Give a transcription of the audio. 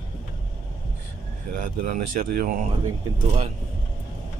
Sarado na ni sir yung ating pintuan.